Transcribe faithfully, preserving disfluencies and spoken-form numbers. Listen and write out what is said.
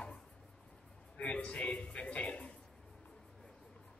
Thirty fifteen.